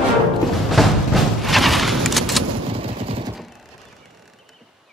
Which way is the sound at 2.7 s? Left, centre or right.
Centre.